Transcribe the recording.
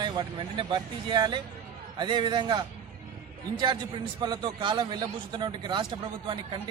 వాటిని వెంటనే భర్తీ చేయాలి. అదేవిధంగా ఇన్ఛార్జ్ ప్రిన్సిపల్లతో కాలం వెళ్లబూచుతున్నటువంటి రాష్ట్ర ప్రభుత్వాన్ని కంటి